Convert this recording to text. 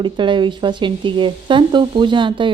ಹೊಡಿತಾಳೆ ವಿಶ್ವಾಸ್ ಹೆಂಡ್ತಿಗೆ. ಸಂತು ಪೂಜಾ ಅಂತ.